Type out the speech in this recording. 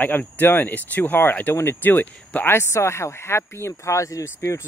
I'm done. It's too hard. I don't want to do it. But I saw how happy and positive spiritual